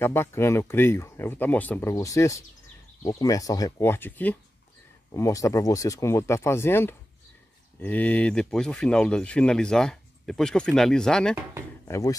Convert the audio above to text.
Bacana, eu creio. Eu vou estar mostrando para vocês. Vou começar o recorte aqui. Vou mostrar para vocês como vou estar fazendo. E depois vou finalizar. Depois que eu finalizar, né? Aí eu vou